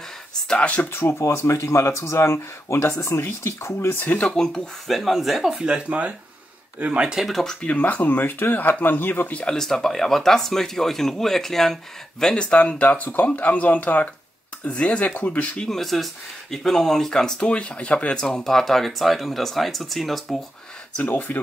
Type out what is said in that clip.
Starship Troopers möchte ich mal dazu sagen. Und das ist ein richtig cooles Hintergrundbuch, wenn man selber vielleicht mal ein Tabletop-Spiel machen möchte, hat man hier wirklich alles dabei. Aber das möchte ich euch in Ruhe erklären, wenn es dann dazu kommt am Sonntag. Sehr, sehr cool beschrieben ist es. Ich bin auch noch nicht ganz durch. Ich habe ja jetzt noch ein paar Tage Zeit, um mir das reinzuziehen, das Buch. Sind auch wieder